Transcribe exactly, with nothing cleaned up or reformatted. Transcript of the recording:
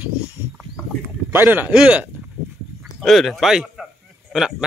ไปนู่นน่ะเออ เออไป นู่นน่ะ